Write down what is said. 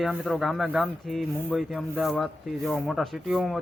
મિત્રો, ગામે ગામથી, મુંબઈથી, અમદાવાદથી જેવા મોટા સિટીઓમાં.